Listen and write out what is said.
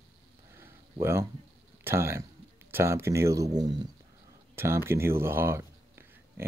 Well, time. Time can heal the wound. Time can heal the heart.